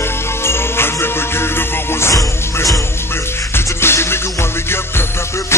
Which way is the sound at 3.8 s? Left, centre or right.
Left.